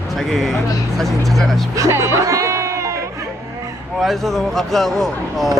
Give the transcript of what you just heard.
자기 사진 찾아가시고. 와주셔서 너무 감사하고.